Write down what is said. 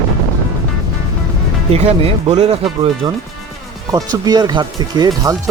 এখানে বলে রাখা প্রয়োজন, কচ্ছপিয়ার ঘাট থেকে ঢালচর